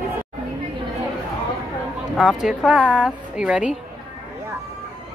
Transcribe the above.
Off to your class. Are you ready? Yeah.